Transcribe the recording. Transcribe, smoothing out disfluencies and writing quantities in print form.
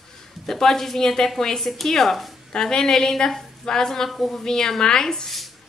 Você pode vir até com esse aqui, ó. Tá vendo? Ele ainda faz uma curvinha a mais.